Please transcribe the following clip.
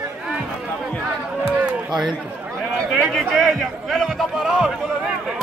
Gente. Levanté Quisqueya, ve lo que está parado y tú le diste.